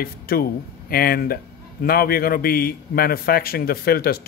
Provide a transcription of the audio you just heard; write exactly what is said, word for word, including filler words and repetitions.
Two, and now we're gonna be manufacturing the filters.